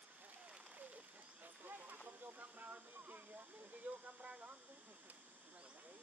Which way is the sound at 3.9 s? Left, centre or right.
Right.